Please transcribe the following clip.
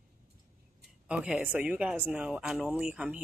Okay, so you guys know I normally come here.